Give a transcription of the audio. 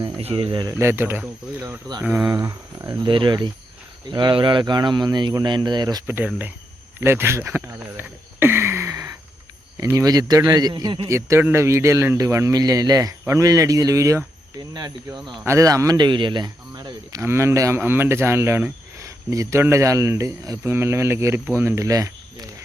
ശരിയല്ലല്ലോ അല്ലേ എത്തോട്ടെ? 30 കിലോമീറ്റർ. ആ, എന്താ പരിപാടി? ഒരാളെ കാണാൻ വന്ന് എനിക്കൊണ്ട് അതിന്റെതായ റെസ്പെക്റ്റ് തരണ്ടേ അല്ലേ എത്തോട്ടെ? അതെ. ഇനിയിപ്പോൾ ചിത്തോട്ടിന്റെ വീഡിയോ എല്ലാം ഉണ്ട്. 1 മില്യൺ അല്ലേ? 1 മില്യൺ അടിക്കുന്നില്ല വീഡിയോ? പിന്നെ അടിക്കുമെന്നോ? അത് അമ്മന്റെ വീഡിയോ അല്ലേ? അമ്മയുടെ വീഡിയോ. അമ്മന്റെ ചാനലാണ്. പിന്നെ ചിത്തോട്ടിന്റെ ചാനലുണ്ട്. അതിപ്പോൾ മെല്ലെ മെല്ലെ കയറി പോകുന്നുണ്ട് അല്ലേ?